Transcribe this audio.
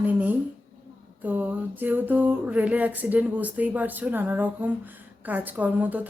নেই। তো যেহেতু রেলে অ্যাক্সিডেন্ট, বুঝতেই পারছো, নানা রকম কাজকর্ম তো।